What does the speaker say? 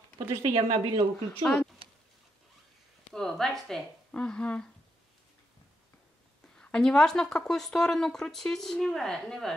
Подожди, я мобильну включу. О, бачите? Ага. А не важно, в какую сторону крутить? Не важно.